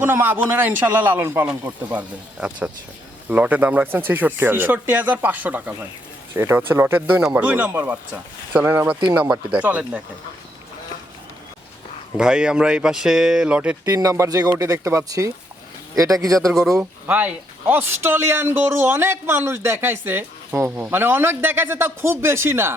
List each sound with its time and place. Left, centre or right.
0.0 s a man's voice: right
1.6 s a man's voice: centre
6.3 s speech: right
7.2 s a man's voice: centre
9.3 s speech: centre
12.1 s speech: centre
13.6 s a man's voice: centre
13.9 s speech: right
16.6 s speech: centre
17.1 s a man's voice: right